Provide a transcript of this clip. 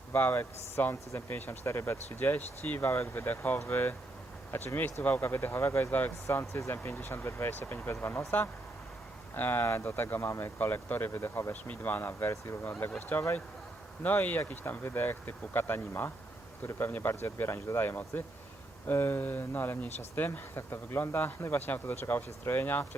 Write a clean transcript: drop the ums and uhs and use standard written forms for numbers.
Wałek ssący z M54B30, wałek wydechowy, znaczy w miejscu wałka wydechowego jest wałek ssący z M50B25 bez Vanosa. Do tego mamy kolektory wydechowe Schmidtmana w wersji równoodległościowej. No i jakiś tam wydech typu Katanima, który pewnie bardziej odbiera niż dodaje mocy. No ale mniejsza z tym, tak to wygląda. No i właśnie auto doczekało się strojenia.